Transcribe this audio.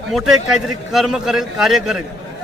मोठे काहीतरी कर्म करेल, कार्य करेल.